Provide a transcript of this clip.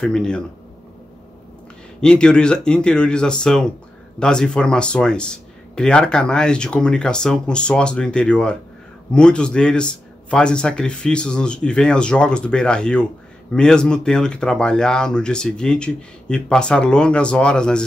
Feminino. Interiorização das informações. Criar canais de comunicação com sócios do interior. Muitos deles fazem sacrifícios e vêm aos jogos do Beira-Rio, mesmo tendo que trabalhar no dia seguinte e passar longas horas nas